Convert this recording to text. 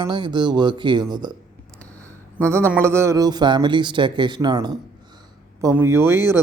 ഇത് വർക്ക് ചെയ്യുന്നത്. ഇന്നത്തെ നമ്മളത് ഒരു ഫാമിലി സ്റ്റേക്കേഷനാണ്. അപ്പം UAE.